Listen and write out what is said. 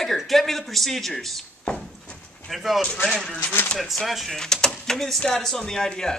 Gregor, get me the procedures. Invalid parameters, reset session. Give me the status on the IDS.